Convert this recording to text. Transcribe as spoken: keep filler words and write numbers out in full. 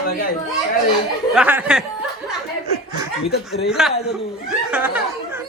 काय काय रे? मी तर रेडी आहे तू.